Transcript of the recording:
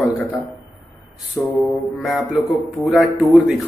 कोलकाता। सो मैं आप लोग को पूरा टूर दिखा।